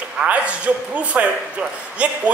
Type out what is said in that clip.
आज जो प्रूफ है, जो ये कोई।